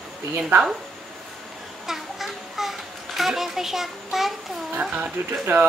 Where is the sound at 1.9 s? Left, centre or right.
Centre.